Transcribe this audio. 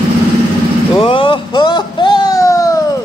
Oh, ho, ho!